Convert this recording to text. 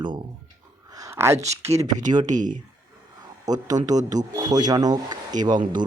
আজকের ভিডিওটি অত্যন্ত দুঃখজনক এবং।